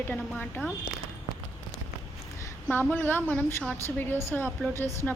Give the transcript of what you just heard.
అనమాట. మామూలుగా మనం shorts videos upload చేస్తున్నప్పుడు.